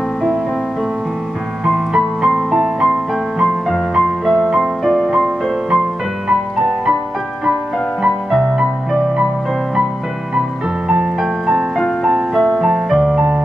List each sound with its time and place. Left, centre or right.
1.6 s music: centre
2.6 s music: centre
3.3 s music: centre
6.3 s music: centre
8.0 s music: centre
11.1 s music: centre